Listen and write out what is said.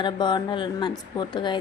బాగుండాలని మనస్ఫూర్తిగా.